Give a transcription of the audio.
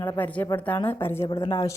നിങ്ങളെ പരിചയപ്പെടുത്തേണ്ട ആവശ്യം.